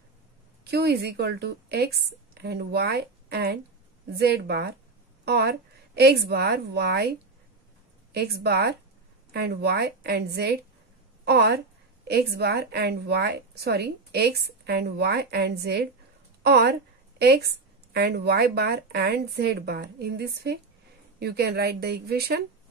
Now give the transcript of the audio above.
Q is equal to x and y and z bar, or x bar y, x bar and y and z, or x bar and y, sorry, x and y and z, or x and y bar and z bar. In this way you can write the equation.